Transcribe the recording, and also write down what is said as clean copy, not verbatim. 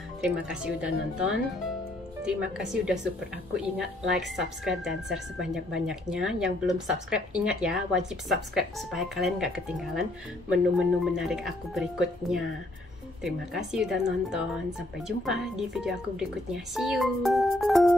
Terima kasih udah nonton. Terima kasih udah support aku. Ingat like, subscribe, dan share sebanyak-banyaknya. Yang belum subscribe, ingat ya, wajib subscribe supaya kalian gak ketinggalan menu-menu menarik aku berikutnya. Terima kasih udah nonton. Sampai jumpa di video aku berikutnya. See you.